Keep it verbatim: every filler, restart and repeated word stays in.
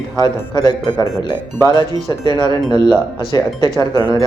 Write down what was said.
हा धक्कादायक प्रकार घडलाय. बालाजी सत्यनारायण नल्ला असे अत्याचार करणाऱ्या.